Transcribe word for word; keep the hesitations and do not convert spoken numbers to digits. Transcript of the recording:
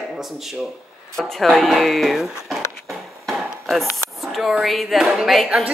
I wasn't sure. I'll tell you a story that'll make I'm just.